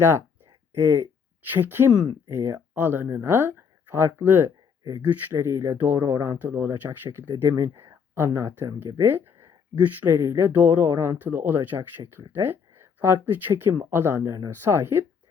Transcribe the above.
Çekim alanına farklı güçleriyle doğru orantılı olacak şekilde, demin anlattığım gibi güçleriyle doğru orantılı olacak şekilde farklı çekim alanlarına sahip.